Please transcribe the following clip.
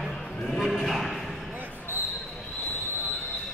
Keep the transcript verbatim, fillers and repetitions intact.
Woodcock.